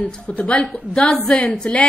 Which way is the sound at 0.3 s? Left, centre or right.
Left.